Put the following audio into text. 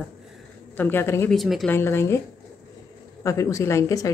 तो हम क्या करेंगे, बीच में एक लाइन लगाएंगे और फिर उसी लाइन के साइड।